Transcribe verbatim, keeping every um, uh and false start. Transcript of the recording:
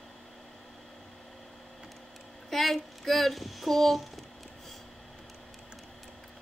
Okay, good, cool.